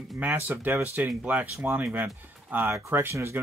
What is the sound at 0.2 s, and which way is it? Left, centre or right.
Speech, right.